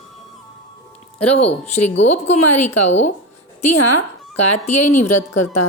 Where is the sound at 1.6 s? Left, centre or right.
Left.